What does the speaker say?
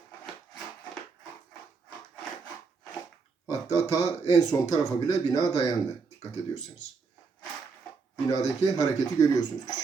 Hatta ta en son tarafa bile bina dayandı. Dikkat ediyorsanız. Binadaki hareketi görüyorsunuz.